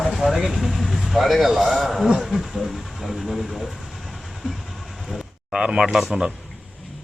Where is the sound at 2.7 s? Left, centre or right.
Centre.